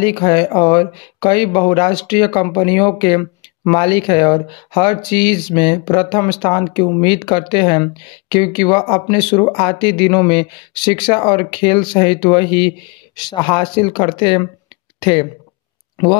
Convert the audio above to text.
मालिक है और कई बहुराष्ट्रीय कंपनियों के मालिक है और हर चीज़ में प्रथम स्थान की उम्मीद करते हैं, क्योंकि वह अपने शुरुआती दिनों में शिक्षा और खेल सहित वही हासिल करते थे। वह।